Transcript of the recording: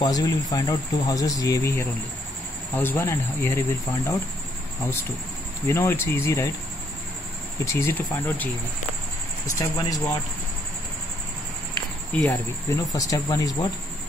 Possible, we will find out two houses GAV here only. House 1 and here we will find out house 2. We know it's easy, right? It's easy to find out GAV. So step 1 is what? ERV. We know first step 1 is what?